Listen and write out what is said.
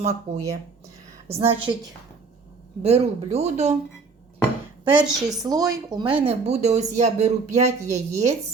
Смакує. Значить, беру блюдо. Перший слой у мене буде, ось я беру 5 яєць.